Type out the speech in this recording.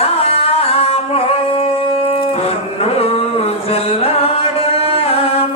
பொன்னூஞ்சல்லாட.